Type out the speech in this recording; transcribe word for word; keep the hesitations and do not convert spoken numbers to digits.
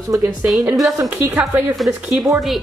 Look insane. And we got some keycaps right here for this keyboard.